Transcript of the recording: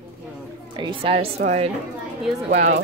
Are you satisfied? Wow.